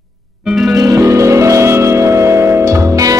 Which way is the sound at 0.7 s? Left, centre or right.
Right.